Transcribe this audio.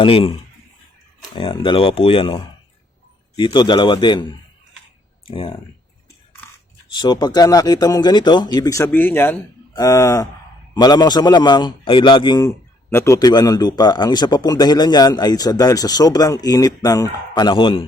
Tanim. Ayan, dalawa po yan, oh. Dito, dalawa din. Ayan. So, pagka nakita mong ganito, ibig sabihin yan, malamang sa malamang ay laging natutuyuan ng lupa. Ang isa pa pong dahilan niyan ay dahil sa sobrang init ng panahon.